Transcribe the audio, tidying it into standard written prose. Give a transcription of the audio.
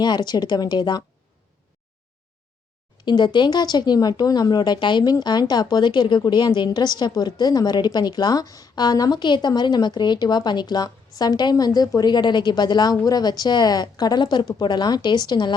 அரைச்சி எடுக்க வேண்டியதுதான். இந்த தேங்காய் சட்னி மட்டும் நம்மளோட டைமிங் அண்ட் அப்போதைக்கு இருக்கக்கூடிய அந்த இன்ட்ரெஸ்ட்டை பொறுத்து நம்ம ரெடி பண்ணிக்கலாம். நமக்கு ஏற்ற மாதிரி நம்ம க்ரியேட்டிவாக பண்ணிக்கலாம். சம்டைம் வந்து பொரிகடலைக்கு பதிலாக ஊற வச்ச கடலைப்பருப்பு போடலாம், டேஸ்ட்டு நல்லா.